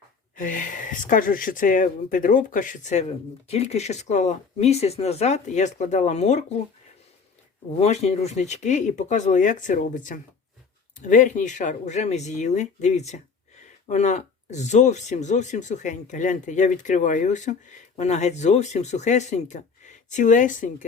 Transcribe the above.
Скажуть, що це підробка, що це тільки що склала. Місяць назад я складала моркву в бумажні рушнички і показувала, як це робиться. Верхній шар уже ми з'їли. Дивіться, вона зовсім зовсім сухенька. Гляньте, я відкриваю ось, вона геть зовсім сухесенька, цілесенька.